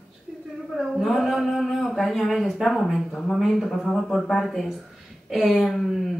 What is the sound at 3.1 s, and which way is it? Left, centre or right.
Speech, centre.